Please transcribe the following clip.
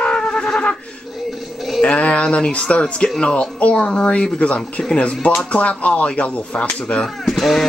And then he starts getting all ornery because I'm kicking his butt. Clap. Oh, he got a little faster there.